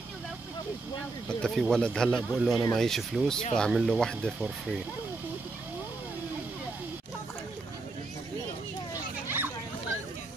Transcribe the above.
حتى في ولد هلا بقول له أنا معيش فلوس، فاعمل له وحده for free.